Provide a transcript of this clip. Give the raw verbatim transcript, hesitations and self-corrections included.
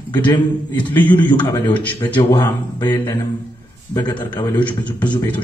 ግድም ልዩ ልዩ ቀበሌዎች በጀውሃም በየለንም በገጠር ቀበሌዎች ብዙ ብዙ ቤቶች።